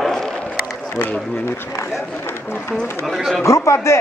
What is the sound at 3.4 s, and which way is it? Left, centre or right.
Speech, left.